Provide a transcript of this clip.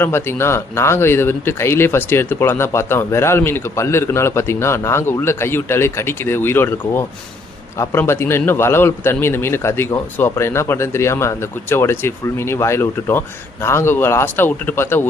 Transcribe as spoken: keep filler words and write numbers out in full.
அப்புறம் பார்த்தீங்கன்னா நாங்கள் இதை வந்துட்டு கையிலே ஃபஸ்ட்டு எடுத்து போகலான்னு தான் பார்த்தோம். விரால் மீனுக்கு பல்லு இருக்கனால பார்த்தீங்கன்னா நாங்கள் உள்ளே கை விட்டாலே கடிக்குது உயிரோடு இருக்கவும். அப்புறம் பார்த்தீங்கன்னா இன்னும் வளவளப்பு தன்மை இந்த மீனுக்கு அதிகம். ஸோ அப்புறம் என்ன பண்ணுறதுன்னு தெரியாமல் அந்த குச்சை உடச்சி ஃபுல் மீனையும் வாயில் விட்டுட்டோம். நாங்கள் லாஸ்ட்டாக விட்டுட்டு பார்த்தா.